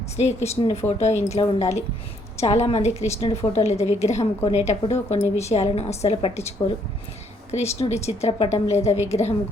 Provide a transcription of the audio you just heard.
శ్రీకృష్ణుని ఫోటో ఇంట్లో ఉండాలి. చాలామంది కృష్ణుడి ఫోటో లేదా విగ్రహం కొనేటప్పుడు కొన్ని విషయాలను అస్సలు పట్టించుకోరు. కృష్ణుడి చిత్రపటం లేదా విగ్రహం.